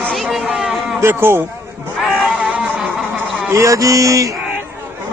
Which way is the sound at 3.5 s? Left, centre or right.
Right.